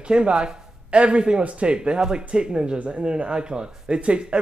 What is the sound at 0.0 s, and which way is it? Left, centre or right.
Speech, right.